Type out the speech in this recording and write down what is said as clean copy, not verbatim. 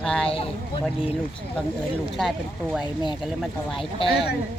ไปพอดีลูกบังเอิญลูกชายเป็นป่วย แม่ก็เลยมาถวายแทน